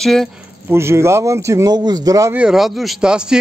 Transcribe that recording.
Пожелавам ти много здраве, радост, щастие.